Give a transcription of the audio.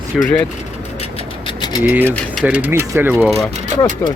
Сюжет із середмістя Львова. Просто.